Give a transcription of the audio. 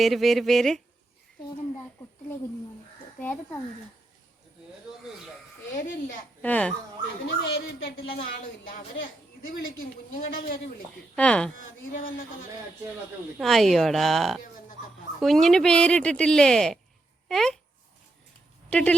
പേര് പേര് പേര്. പേരെന്താ? കൊട്ടിലെ കുഞ്ഞുമോനെ. പേരെന്താ? പേരില്ല. അതിന് പേരിട്ടിട്ടില്ല, നാളുമില്ല. അവര് ഇത് വിളിക്കും, കുഞ്ഞുങ്ങളുടെ പേര് വിളിക്കും. ധീരവെന്നൊക്കെ. അയ്യോടാ, കുഞ്ഞിന് പേരിട്ടിട്ടില്ലേ? ഏ, ഇട്ടിട്ടില്ല.